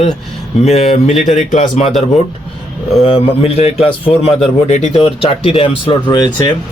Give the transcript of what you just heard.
Military class motherboard, military class 4 motherboard. এটিতেও 4টি RAM slot রয়েছে।